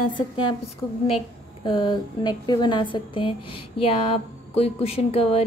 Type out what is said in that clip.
बना सकते हैं आप इसको नेक पे बना सकते हैं, या आप कोई कुशन कवर।